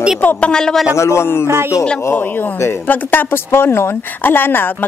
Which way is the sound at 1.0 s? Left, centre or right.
Left.